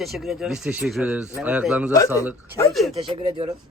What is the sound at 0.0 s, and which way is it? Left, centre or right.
A man's voice, centre.